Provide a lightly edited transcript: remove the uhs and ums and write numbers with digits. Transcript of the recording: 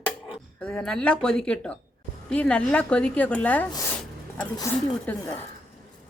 அது நல்லா கொதிக்கட்டும். டீ நல்லா கொதிக்கக்குள்ள அப்படி கிண்டி விட்டுங்க.